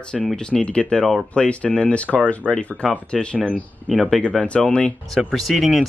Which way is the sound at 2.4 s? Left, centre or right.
Centre.